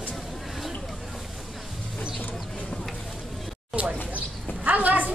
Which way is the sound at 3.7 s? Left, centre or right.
Right.